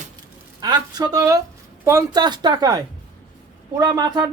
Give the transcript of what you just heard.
850 টাকায় পুরা মাথার।